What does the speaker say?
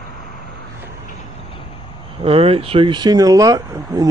Alright, so you've seen a lot, and